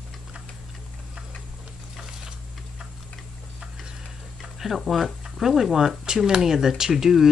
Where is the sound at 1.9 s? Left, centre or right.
Centre.